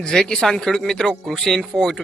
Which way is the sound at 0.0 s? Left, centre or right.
Centre.